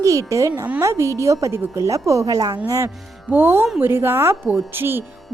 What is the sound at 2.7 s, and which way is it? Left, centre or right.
Speech, right.